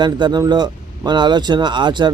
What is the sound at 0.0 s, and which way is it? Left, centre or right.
Speech, centre.